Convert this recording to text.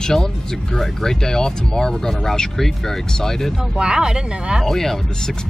Chilling. It's a great, great day off. Tomorrow we're going to Rausch Creek. Very excited. Oh wow, I didn't know that. Oh yeah, with the 6